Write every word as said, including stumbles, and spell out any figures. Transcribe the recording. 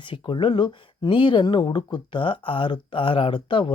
ಕೊಳ್ಳಲು ನೀರನ್ನು ಹುಡುಕುತ್ತಾ ಹಾರು ಹಾರಾಡುತ್ತಾ.